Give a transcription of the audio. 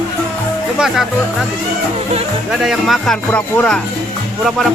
Coba satu lagi. Gak ada yang makan, pura-pura. Pura-pura.